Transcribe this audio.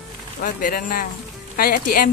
Buat berenang. Kayak di